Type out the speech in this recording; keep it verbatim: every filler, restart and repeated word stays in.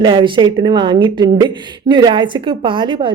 ലാവിഷായിട്ട് തന്നെ വാങ്ങിയിട്ടുണ്ട്. ഇനി ഒരാഴ്ചക്ക് പാല്.